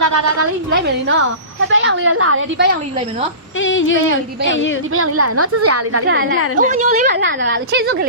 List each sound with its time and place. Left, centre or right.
0.0 s a woman's voice: right
1.6 s a woman's voice: right
3.6 s speech: left
4.9 s a woman's voice: right
6.6 s a woman's voice: centre